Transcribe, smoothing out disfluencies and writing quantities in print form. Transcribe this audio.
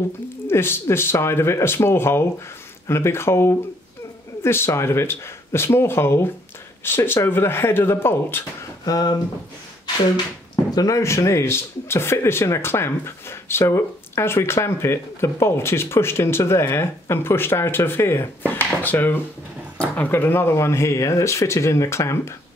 This side of it, a small hole, and a big hole this side of it. The small hole sits over the head of the bolt. So the notion is to fit this in a clamp, so as we clamp it, the bolt is pushed into there and pushed out of here. So I've got another one here that's fitted in the clamp.